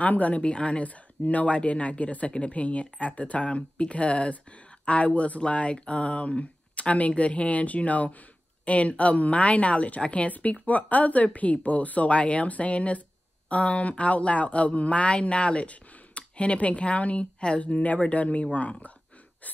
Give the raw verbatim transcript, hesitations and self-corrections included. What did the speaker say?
I'm gonna be honest, no, I did not get a second opinion at the time because I was like, um, I'm in good hands, you know, and of my knowledge, I can't speak for other people, so I am saying this um out loud. Of my knowledge, Hennepin County has never done me wrong.